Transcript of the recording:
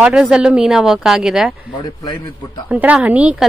Borders ಅಲ್ಲೂ ಮೀನಾ work ಆಗಿದೆ. Body plain with ಬುಟ್ಟ. ಒಂಥರ ಹನಿ.